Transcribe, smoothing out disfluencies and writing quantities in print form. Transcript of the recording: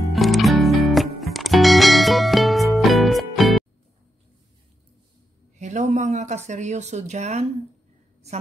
Hello mga kaseryoso dyan.